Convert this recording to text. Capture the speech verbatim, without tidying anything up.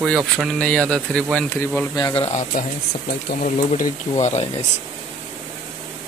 कोई ऑप्शन नहीं आता। Three point three volt में अगर आता है सप्लाई तो हमारा लो बैटरी क्यों आ रहा है गाइस।